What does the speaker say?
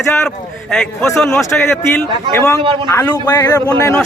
হাজার ফসল নষ্ট হয়ে গেছে, তিল এবং আলু কয়েক হাজার বন্যায় নষ্ট।